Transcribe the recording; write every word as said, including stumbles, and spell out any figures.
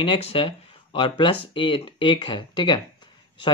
X है और plus eight एक है, ठीक है।